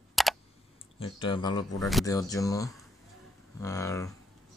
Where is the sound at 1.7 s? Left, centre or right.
Centre.